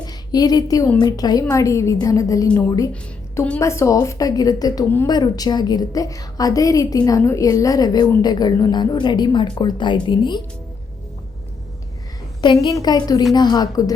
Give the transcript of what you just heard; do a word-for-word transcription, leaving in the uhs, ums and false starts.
ಈ ರೀತಿ ಒಮ್ಮೆ ಟ್ರೈ ಮಾಡಿ ಈ ವಿಧಾನದಲ್ಲಿ ನೋಡಿ, ತುಂಬ ಸಾಫ್ಟಾಗಿರುತ್ತೆ, ತುಂಬ ರುಚಿಯಾಗಿರುತ್ತೆ. ಅದೇ ರೀತಿ ನಾನು ಎಲ್ಲ ರವೆ ಉಂಡೆಗಳನ್ನು ನಾನು ರೆಡಿ ಮಾಡ್ಕೊಳ್ತಾ ಇದ್ದೀನಿ. ತೆಂಗಿನಕಾಯಿ ತುರಿನ ಹಾಕಿದ್ರೆ.